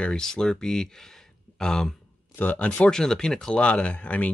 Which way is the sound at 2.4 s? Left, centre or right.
Left.